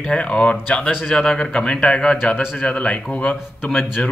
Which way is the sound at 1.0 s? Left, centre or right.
Centre.